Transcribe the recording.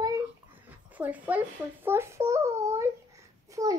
Full, full, full, full, full, full.